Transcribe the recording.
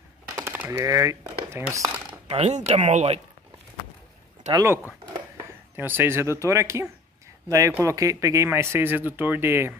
Olha aí, tem os... Eita, moloide. Tá louco? Tem os 6 redutores aqui. Daí eu peguei mais 6 redutor de...